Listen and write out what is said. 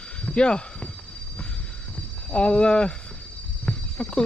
Yeah, I'll